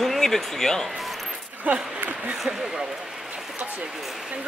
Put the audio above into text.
흑미백숙이야. 뭐라고요? 다 똑같이 얘기해요.